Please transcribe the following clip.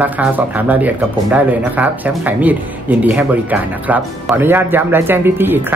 ราคาสอบถามรายละเอียดกับผมได้เลยนะครับแชมป์ขายมีดยินดีให้บริการนะครับขออนุญาตย้ำและแจ้งพี่ๆอีกครั้ง